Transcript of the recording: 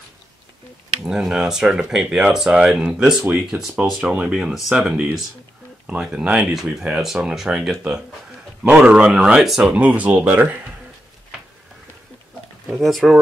And then starting to paint the outside, and this week it's supposed to only be in the 70s, unlike the 90s we've had, so I'm going to try and get the motor running right so it moves a little better. But that's where we're